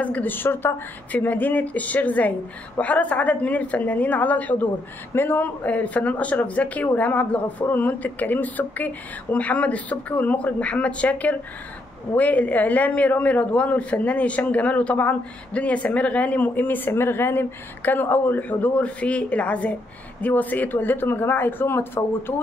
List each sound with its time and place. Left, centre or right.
0.0 s a man's voice: left